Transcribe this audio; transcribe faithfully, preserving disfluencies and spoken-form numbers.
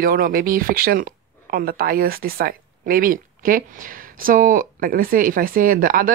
Don't know, maybe friction on the tires this side, maybe, okay? So like let's say if I say the other.